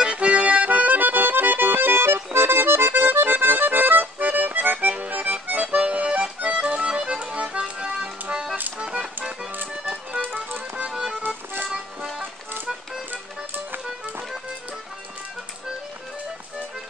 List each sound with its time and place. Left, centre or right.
0.0 s accordion: right
8.0 s music: right
8.7 s accordion: right
9.0 s accordion: centre
10.9 s music: centre
11.2 s music: right